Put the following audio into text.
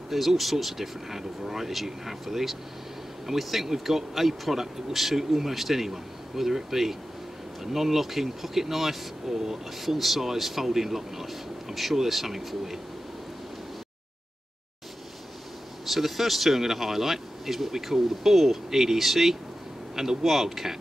There's all sorts of different handle varieties you can have for these, and we think we've got a product that will suit almost anyone, whether it be a non-locking pocket knife or a full-size folding lock knife. I'm sure there's something for you. So the first two I'm going to highlight is what we call the Boar EDC and the Wildcat.